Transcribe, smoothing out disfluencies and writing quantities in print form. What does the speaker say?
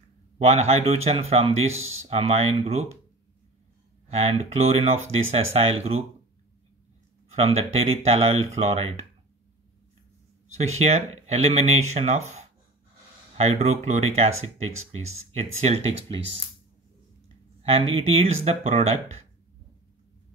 One hydrogen from this amine group and chlorine of this acyl group from the terephthalyl chloride. So here elimination of hydrochloric acid takes place, HCl takes place, and it yields the product.